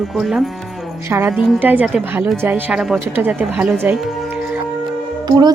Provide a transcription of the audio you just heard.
করলাম। সারা দিনটাই যাতে ভালো যায়, সারা বছরটা যাতে ভালো যায়। পুরো।